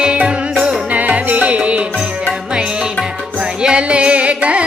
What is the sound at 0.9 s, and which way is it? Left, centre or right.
Music, right.